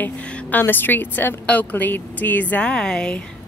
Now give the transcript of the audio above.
On the streets of Oakley, Desai.